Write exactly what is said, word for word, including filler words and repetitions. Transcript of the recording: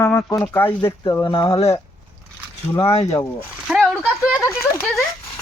আমার কোনো কাজ দেখতে হবে, না হলে ঝুলাই যাবো। আরে উড়কা, তুই এটা কি করছিস?